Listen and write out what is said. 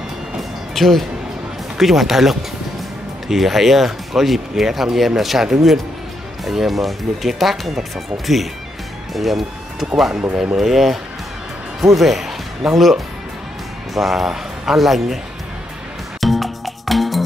Chơi kích hoạt tài lộc thì hãy có dịp ghé thăm anh em là sàn Thái Nguyên. Anh em luôn chế tác các vật phẩm phong thủy. Anh em chúc các bạn một ngày mới vui vẻ, năng lượng và an lành nhé.